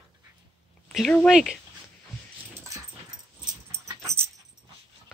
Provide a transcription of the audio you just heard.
Get her awake.